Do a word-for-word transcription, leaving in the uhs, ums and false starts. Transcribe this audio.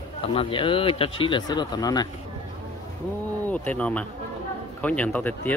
Tao nó dễ cho chí là sữa tao nó nè. Ô tên nó mà không nhận tao tiền.